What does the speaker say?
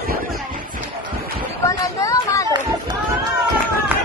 Mikono ndio malo.